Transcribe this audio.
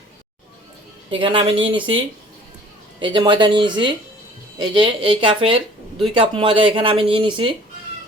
এখানে আমি নিয়ে নিছি, এই যে ময়দা নিয়ে নিছি, এই যে এই কাপের 2 কাপ ময়দা এখানে আমি নিয়ে নিছি।